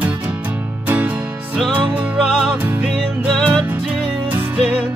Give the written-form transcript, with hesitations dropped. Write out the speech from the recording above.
Somewhere off in the distance.